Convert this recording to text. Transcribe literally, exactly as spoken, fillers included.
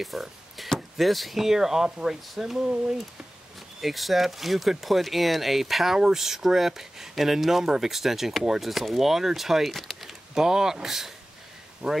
This here operates similarly, except you could put in a power strip and a number of extension cords. It's a watertight box right.